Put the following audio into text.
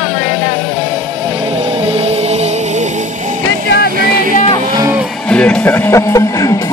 Miranda. Good job, Miranda. Yeah.